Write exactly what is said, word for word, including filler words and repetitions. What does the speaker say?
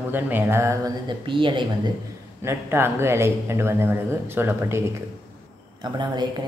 முதன்மை அலை, அதாவது வந்து இந்த பி அலை வந்து நெட்டாங்கு அலை என்று வந்து எங்களுக்கு சொல்லப்பட்டு இருக்குது. அப்போ நாங்கள் ஏற்கனவே.